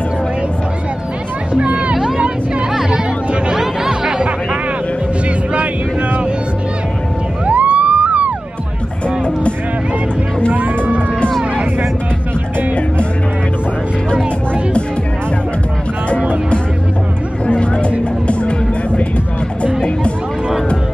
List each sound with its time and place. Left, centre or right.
1.5 s music: right
2.0 s vehicle: right
3.5 s music: centre
7.4 s music: right
17.6 s a sound: left
18.2 s music: left